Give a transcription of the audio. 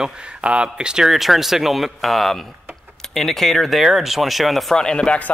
Exterior turn signal indicator there. I just want to show on the front and the back side.